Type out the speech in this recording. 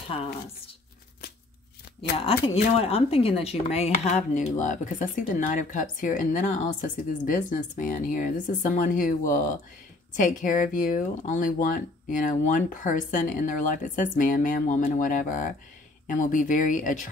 Past. Yeah, I think, you know what? I'm thinking that you may have new love because I see the Knight of Cups here, and then I also see this businessman here. This is someone who will take care of you, only want, you know, one person in their life. It says man, man, woman, whatever, and will be very